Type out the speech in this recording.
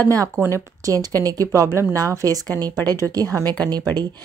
में आपको उन्हें चेंज करने की प्रॉब्लम ना फेस करनी पड़े, जो कि हमें करनी पड़ी।